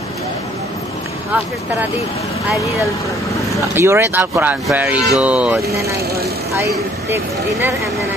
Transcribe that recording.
After Tarawih, I read Al-Quran. You read Al-Quran, very good. And then I take dinner and then I